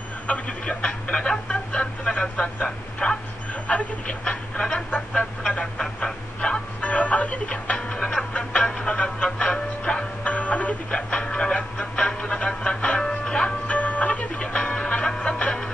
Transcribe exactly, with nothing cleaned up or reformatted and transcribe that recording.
I'm a kitty cat, and I dance, dance, dance, and I dance, dance, dance, cat. I'm a kitty cat, and I dance, dance, dance, and I dance, dance, dance, cat. I'm a kitty cat, and I dance, dance, dance, and I dance, dance, dance, cat. I'm a kitty cat, and I dance, dance, dance, and I dance, dance, dance, cat. I'm a kitty cat, and I dance, dance, dance.